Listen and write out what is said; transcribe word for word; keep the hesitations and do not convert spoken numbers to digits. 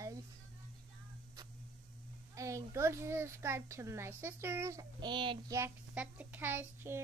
And go to subscribe to my sisters and Jacksepticeye's channel.